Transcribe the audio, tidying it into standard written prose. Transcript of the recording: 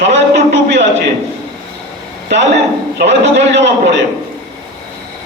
সবাই তো টুপি আছে, তাহলে সবাই তো গোল জামা পরে।